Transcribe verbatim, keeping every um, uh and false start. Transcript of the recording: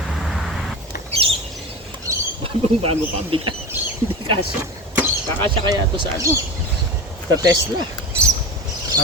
Bagong bago pa, bigat. Hindi kasya. Kakasya kaya to sa ano? Sa Tesla.